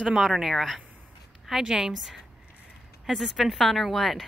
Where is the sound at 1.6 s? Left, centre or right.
Centre.